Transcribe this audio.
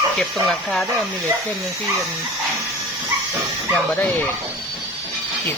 เก็บตรงหลังคาด้วยมีเหล็กเส้นหนึ่งที่ยังไม่ได้ ติด